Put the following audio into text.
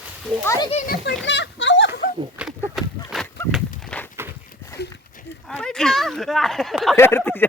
अरे गेले, पडला. पडला. तिच्या.